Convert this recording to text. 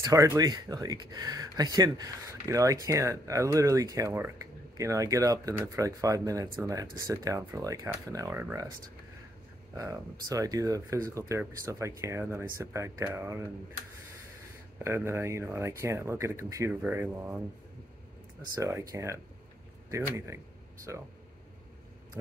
Hardly. Like I can, you know, I can't, I literally can't work. You know, I get up and then for like 5 minutes and then I have to sit down for like half an hour and rest. So I do the physical therapy stuff I can, then I sit back down and then I, you know, and I can't look at a computer very long, so I can't do anything. So.